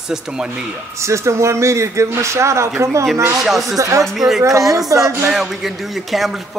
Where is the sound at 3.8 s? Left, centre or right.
Right.